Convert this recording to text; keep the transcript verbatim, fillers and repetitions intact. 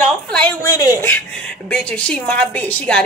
Don't play with it. Bitch, if she my bitch, she got.